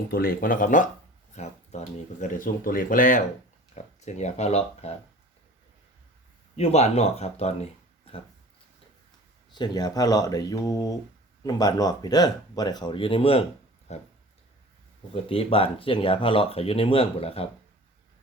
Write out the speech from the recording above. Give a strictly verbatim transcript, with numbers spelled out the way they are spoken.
ตัวเลขมาเนาะครับเนาะครับ ตอนนี้เพิ่นก็ได้ส่งตัวเลขมาแล้วครับเสียงยาพาเลาะครับ อยู่บ้านนอกครับตอนนี้ครับ เสียงยาพาเลาะได้อยู่น้ำบ้านนอกพี่เด้อบ่ได้เข้าอยู่ในเมืองครับ ปกติบ้านเสียงยาพาเลาะก็อยู่ในเมืองพุ่นล่ะครับ